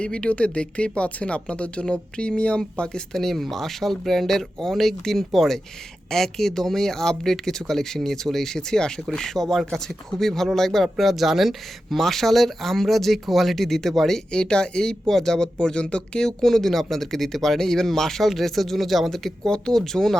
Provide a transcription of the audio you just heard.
এই ভিডিওতে দেখতেই পাচ্ছেন আপনাদের জন্য প্রিমিয়াম পাকিস্তানি মাশাল ব্র্যান্ডের অনেক দিন পরে একদমই আপডেট কিছু কালেকশন নিয়ে চলে এসেছি। আশা করি সবার কাছে খুবই ভালো লাগবে। আর আপনারা জানেন মাশালের আমরা যে কোয়ালিটি দিতে পারি এটা এই যাবৎ পর্যন্ত কেউ কোনোদিন আপনাদেরকে দিতে পারেনি। ইভেন মাশাল ড্রেসের জন্য যে আমাদেরকে কতজন